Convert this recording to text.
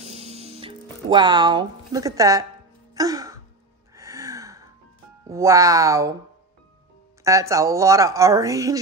Wow, look at that. Wow, that's a lot of orange.